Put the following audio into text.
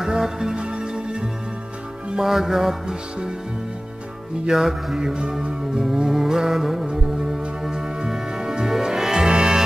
Αγάπη μ' αγάπησε γιατί ήμουν ουρανός.